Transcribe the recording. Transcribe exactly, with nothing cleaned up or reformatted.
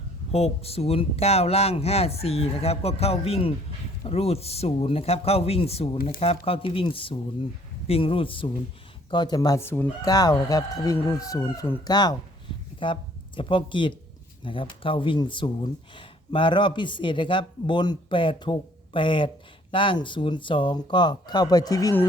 หกศูนย์เก้า ล่าง ห้าสี่ นะครับ ก็เข้าวิ่งรูดศูนย์นะครับ เข้าวิ่งศูนย์นะครับ เข้าที่วิ่งศูนย์วิ่งรูดศูนย์ก็จะมา ศูนย์เก้า นะครับ ถ้าวิ่งรูดศูนย์ ศูนย์เก้า นะครับเฉพาะกิจนะครับ เข้าวิ่งศูนย์ มารอบพิเศษนะครับ บน แปดหกแปด ล่าง ศูนย์สอง ก็เข้าไปที่วิ่ง